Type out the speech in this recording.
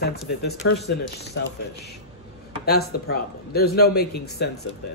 Sense of it. This person is selfish. That's the problem. There's no making sense of this.